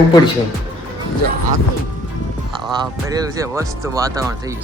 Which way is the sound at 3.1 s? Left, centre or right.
Centre.